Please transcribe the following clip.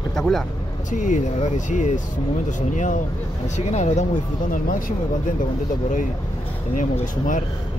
Espectacular. Sí, la verdad que sí, es un momento soñado. Así que nada, lo estamos disfrutando al máximo y contento, contento por hoy. Teníamos que sumar.